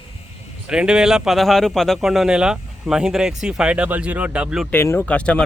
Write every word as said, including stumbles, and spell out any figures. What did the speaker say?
రెండు వేల పదహారు పదకొండో నెల Mahindra XUV five double zero W ten customer.